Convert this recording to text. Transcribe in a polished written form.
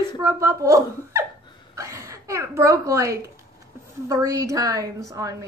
For a bubble. It broke like 3 times on me.